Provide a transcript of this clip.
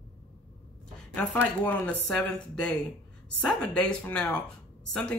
And I feel like going on the seventh day, 7 days from now, something